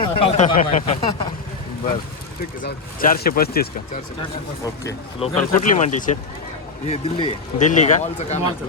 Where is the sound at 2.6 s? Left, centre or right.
Left.